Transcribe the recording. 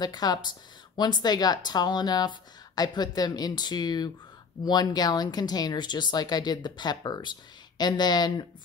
The cups, once they got tall enough, I put them into 1 gallon containers, just like I did the peppers. And then